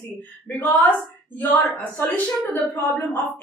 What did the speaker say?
Because your solution to the problem of